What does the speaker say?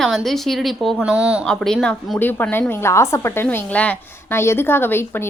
நான் வந்து ஷீரடி போகணும் அப்படின்னு நான் முடிவு பண்ணேன்னு வைங்களேன், ஆசைப்பட்டேன்னு வைங்களேன், நான் எதுக்காக வெயிட் பண்ணி